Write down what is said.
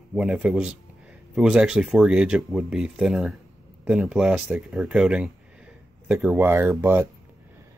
When if it was actually 4 gauge, it would be thinner plastic or coating, thicker wire. But